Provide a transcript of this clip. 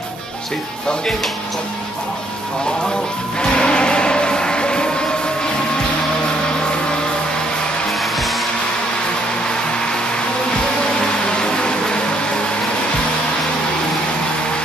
Sí. Vamos aquí.